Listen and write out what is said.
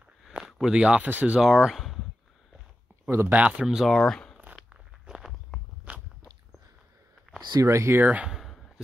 Where the offices are, where the bathrooms are. See right here,